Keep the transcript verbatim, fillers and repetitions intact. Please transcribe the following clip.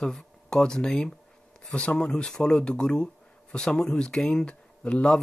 Of God's name, for someone who's followed the Guru, for someone who's gained the love.